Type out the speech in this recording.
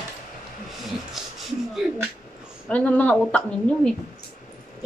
Ano ang mga utak ninyo eh.